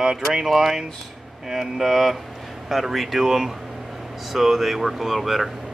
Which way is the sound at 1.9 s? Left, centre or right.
Centre.